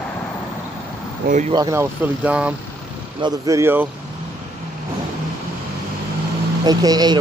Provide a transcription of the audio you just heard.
Well, you rocking out with Philly Dom. Another video. AKA the